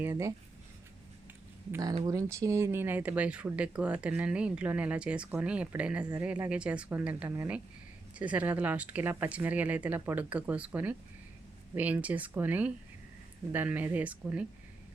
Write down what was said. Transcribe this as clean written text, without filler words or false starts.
అదే దాని గురించి నేనైతే బయట ఫుడ్ ఎక్కువ తినండి, ఇంట్లోనే ఇలా చేసుకొని ఎప్పుడైనా సరే ఇలాగే చేసుకొని తింటాను. కానీ చూసారు కదా, లాస్ట్కి ఇలా పచ్చిమిరకాయలు అయితే ఇలా పొడుగ్గా కోసుకొని వేయించేసుకొని దాని మీద వేసుకొని.